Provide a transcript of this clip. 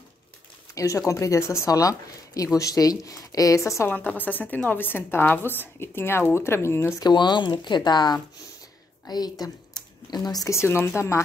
Eu já comprei dessa Solan e gostei. Essa Solan tava 69 centavos. E tem a outra, meninas, que eu amo, que é da... Eita, eu não esqueci o nome da marca.